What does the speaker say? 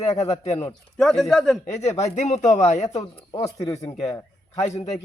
1000 টাকা নোট। দেন, দেন। এই যে ভাই, দিমু তো ভাই, এত অস্থির হইছেন কে? খাইছেন তাই।